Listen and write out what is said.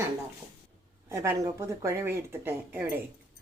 நல்லாயிருக்கும். அது பாருங்க, புது குழவி எடுத்துட்டேன். எப்படி?